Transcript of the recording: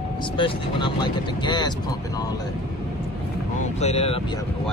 Especially when I'm like at the gas pump and all that. I don't play that, I be having to wipe.